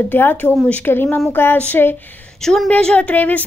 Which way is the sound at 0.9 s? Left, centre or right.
Left.